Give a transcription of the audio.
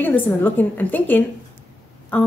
Reading this and looking and thinking,